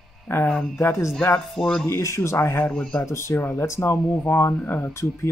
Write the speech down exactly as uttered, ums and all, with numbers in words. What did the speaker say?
And that is that for the issues I had with Batocera. Let's now move on uh, to P.